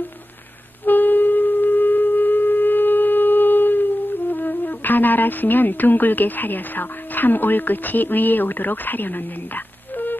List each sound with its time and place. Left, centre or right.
0.8 s wind instrument: left
4.3 s speech: left